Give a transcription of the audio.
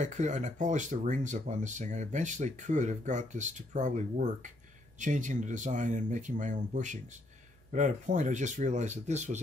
I could, and I polished the rings up on this thing. I eventually could have got this to probably work, changing the design and making my own bushings. But at a point, I just realized that this was